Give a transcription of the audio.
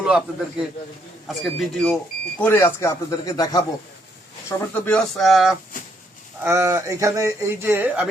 আপনাদেরকে আজকে ভিডিও করে আজকে আপনাদেরকে দেখাবো। সম্মানিত ভিউয়ার্স, এখানে এই যে আমি।